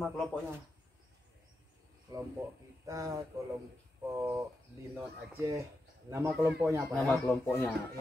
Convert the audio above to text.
Kelompoknya? Kelompok kita kelompok Linot Aceh. Nama kelompoknya apa? Nama kelompoknya.